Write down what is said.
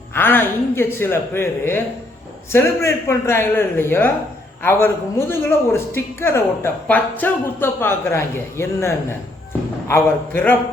ஆனால் இங்கே சில பேர் செலிப்ரேட் பண்ணுறாங்களோ இல்லையோ, அவருக்கு முதுகில் ஒரு ஸ்டிக்கரை ஒட்ட பச்சை குத்த பார்க்குறாங்க. என்னென்ன அவர்.